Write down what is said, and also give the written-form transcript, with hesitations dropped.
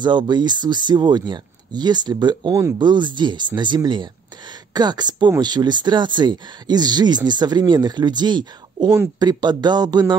Бы Иисус сегодня, если бы Он был здесь, на земле? Как с помощью иллюстраций из жизни современных людей Он преподал бы нам